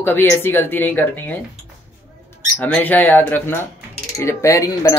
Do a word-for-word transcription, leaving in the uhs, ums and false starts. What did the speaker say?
कभी ऐसी गलती नहीं करनी है, हमेशा याद रखना कि जब पेयरिंग बना।